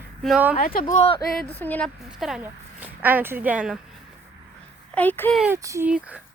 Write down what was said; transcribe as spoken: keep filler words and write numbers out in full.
No, Ale to było y, dosłownie na, w terenie. A no, czyli no. Ej, krecik.